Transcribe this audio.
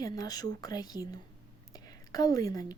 Нашу Україну. Калинонька.